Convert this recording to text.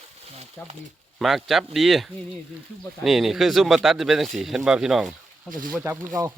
หมากจับดี หมากจับดี นี่ นี่ซุมบ่ตัด นี่คือซุมบ่ตัดจะเป็นจังซี่ เห็นบ่พี่น้อง มันก็สิบ่จับคือเก่า